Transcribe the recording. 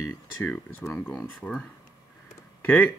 2 is what I'm going for. Okay.